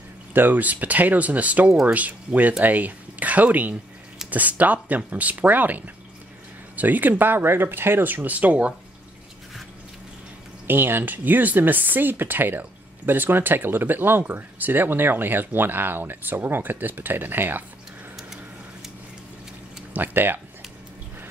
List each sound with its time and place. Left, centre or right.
0.3 s speech: right
10.7 s speech: right
19.9 s speech: right